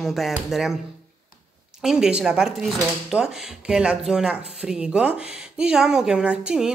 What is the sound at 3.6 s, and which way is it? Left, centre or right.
Speech, right.